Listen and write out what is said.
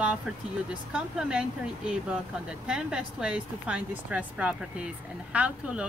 Offer to you this complimentary ebook on the 10 best ways to find distressed properties and how to